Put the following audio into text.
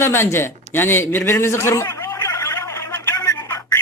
Bence. Yani birbirimizi kırma.